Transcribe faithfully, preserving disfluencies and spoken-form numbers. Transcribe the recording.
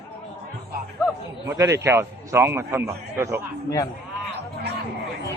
มันจะได้แขวสองมาทนบ่ตัวถก เมียน